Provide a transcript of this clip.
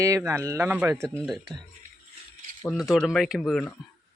നല്ലോണം പഴുത്തിട്ടുണ്ട് കേട്ടോ. ഒന്ന് തൊടുമ്പോഴേക്കും വീണു.